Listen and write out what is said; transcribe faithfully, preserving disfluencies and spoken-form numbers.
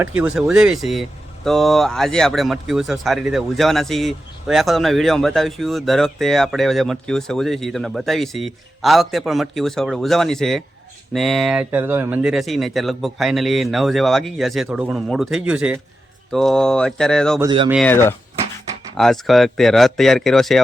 મટકી ઉત્સવ ઉજવીએ છીએ. તો આજે આપણે મટકી ઉત્સવ સારી રીતે ઉજવવાના છીએ. તો એ આખો તમને વિડીયોમાં બતાવીશું. દર વખતે આપણે જે મટકી ઉત્સવ ઉજવીએ છીએ એ તમને બતાવીએ છીએ. આ વખતે પણ મટકી ઉત્સવ આપણે ઉજવવાની છે. ને અત્યારે તો અમે મંદિરે છીએ ને અત્યારે લગભગ ફાઇનલી નવ જેવા વાગી ગયા છે, થોડું ઘણું મોડું થઈ ગયું છે. તો અત્યારે તો બધું અમે જો આજ વખતે રથ તૈયાર કર્યો છે.